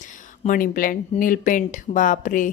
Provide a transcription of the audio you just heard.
Money plant, nail paint, बापरे।